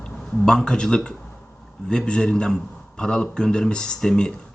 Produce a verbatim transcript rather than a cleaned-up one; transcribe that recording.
Bankacılık web üzerinden para alıp gönderme sistemi.